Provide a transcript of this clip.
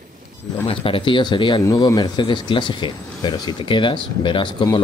Lo más parecido sería el nuevo Mercedes Clase G, pero si te quedas, verás cómo lo